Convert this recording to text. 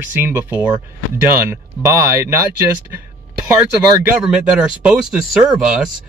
Seen before done by not just parts of our government that are supposed to serve us.